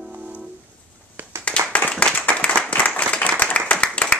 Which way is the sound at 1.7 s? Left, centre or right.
Left.